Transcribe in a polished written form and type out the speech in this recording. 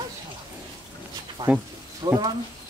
Bo'lamanmi?